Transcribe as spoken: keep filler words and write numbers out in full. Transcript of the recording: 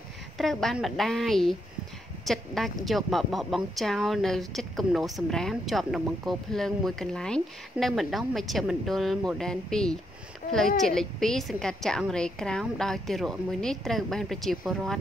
ត្រូវបានម្ដាយចិត្តដាច់យកមកបោះបង់ចោលនៅជិតគំនរសំរាមជាប់នឹងបង្គោលភ្លើងមួយកន្លែងនៅម្ដុំមជ្ឈមណ្ឌលម៉ូដែនពីរ ផ្លូវជាតិលេខពីរ សង្កាត់ចាក់អង្រែក្រោម ដោយទារកមួយនេះត្រូវបានប្រជាពលរដ្ឋ។